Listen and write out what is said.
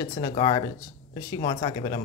It's in the garbage. If she wants, I'll give it a